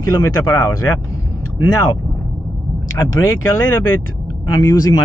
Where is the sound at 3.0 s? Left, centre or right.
Left.